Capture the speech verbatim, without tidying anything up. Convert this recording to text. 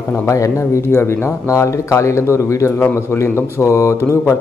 நம்ம என்ன வீடியோ அப்படின்னா, நான் ஆல்ரெடி காலையிலேருந்து ஒரு வீடியோவில் நம்ம சொல்லியிருந்தோம். ஸோ துணிவு படத்தை.